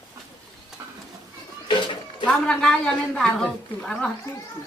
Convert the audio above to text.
ᱵᱟᱢ ᱨᱟᱸᱜᱟᱣ ᱭᱟ ᱢᱮᱱᱫᱟ ᱟᱨᱦᱚᱸ ᱩᱛᱩ, ᱟᱨᱦᱚᱸ ᱦᱟᱹᱠᱩ ᱩᱛᱩ᱾